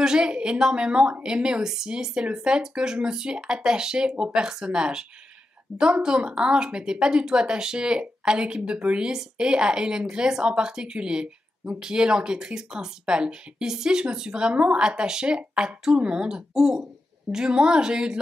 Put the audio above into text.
Ce que j'ai énormément aimé aussi, c'est le fait que je me suis attachée au personnage. Dans le tome 1, je m'étais pas du tout attachée à l'équipe de police et à Eileen Grace en particulier, donc qui est l'enquêtrice principale. Ici, je me suis vraiment attachée à tout le monde, ou du moins j'ai eu de